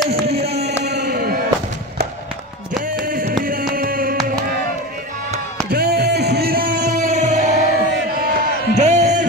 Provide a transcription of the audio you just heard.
Shriram, Jai Shriram, Jai Shriram, Jai.